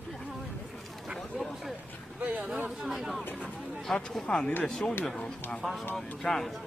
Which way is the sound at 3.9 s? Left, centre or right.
Centre.